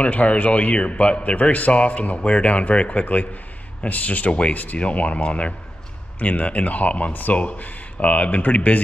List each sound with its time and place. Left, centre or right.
0.0 s a man's voice: left